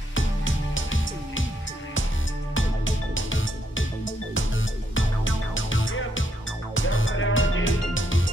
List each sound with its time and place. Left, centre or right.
0.7 s music: left
2.5 s music: left
4.9 s music: left